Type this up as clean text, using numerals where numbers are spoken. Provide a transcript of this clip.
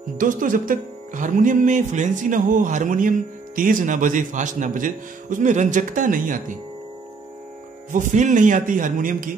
दोस्तों, जब तक हारमोनियम में फ्लुएंसी ना हो, हारमोनियम तेज ना बजे, फास्ट ना बजे, उसमें रंजकता नहीं आती, वो फील नहीं आती हारमोनियम की।